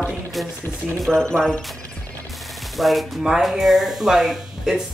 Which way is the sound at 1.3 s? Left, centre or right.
Centre.